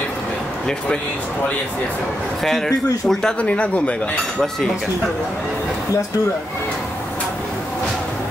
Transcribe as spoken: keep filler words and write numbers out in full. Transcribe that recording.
Lift पे। Trolley ऐसे ऐसे हो। खैर, उल्टा तो नहीं ना घूमेगा, बस ठीक है। Let's do that.